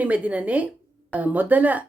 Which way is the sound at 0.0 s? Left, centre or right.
Right.